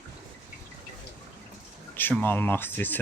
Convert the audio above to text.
Kim almaq istəyirsə.